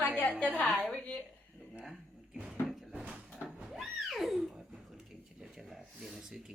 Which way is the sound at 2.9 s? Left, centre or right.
Right.